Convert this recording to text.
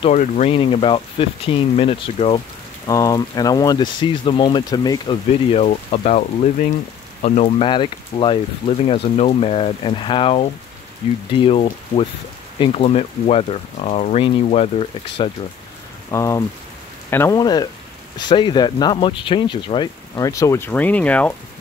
Started raining about 15 minutes ago, and I wanted to seize the moment to make a video about living a nomadic life, living as a nomad, and how you deal with inclement weather, rainy weather, etc. And I want to say that not much changes, right? All right, so it's raining out.